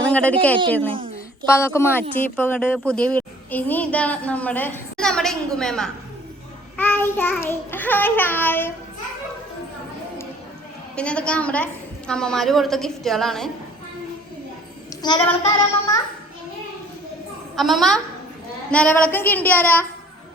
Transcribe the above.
നിങ്ങളുടെ ഒരു കയറ്റായിരുന്നു. അപ്പൊ അതൊക്കെ മാറ്റി ഇപ്പൊ ഇങ്ങോട്ട് പുതിയ വീട്. ഇനി ഇതാ നമ്മുടെ ഇങ്കുമേമ. Hi hi. Hi. പിന്നെ ഇതൊക്കെ നമ്മുടെ അമ്മമാര് കൊടുത്ത ഗിഫ്റ്റുകളാണ്. നിലവിളക്കാരാ അമ്മമ്മ? അമ്മമ്മ, നിലവിളക്കും കിണ്ടിയാരാ?